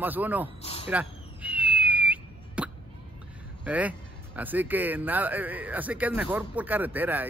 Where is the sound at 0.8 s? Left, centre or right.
Centre.